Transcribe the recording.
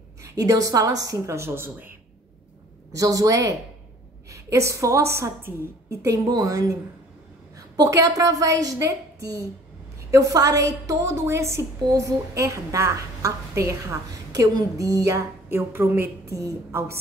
E Deus fala assim para Josué: Josué, esforça-te e tem bom ânimo, porque através de ti eu farei todo esse povo herdar a terra que um dia eu prometi aos